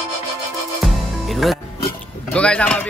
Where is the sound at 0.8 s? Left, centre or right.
Centre.